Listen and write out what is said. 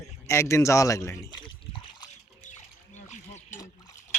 একদিন যাওয়া লাগলো নি।